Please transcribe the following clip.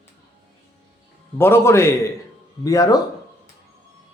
বড় করে, BRO।